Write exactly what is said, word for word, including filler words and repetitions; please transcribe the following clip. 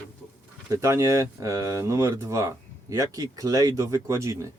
Pytanie e, numer dwa. Jaki klej do wykładziny?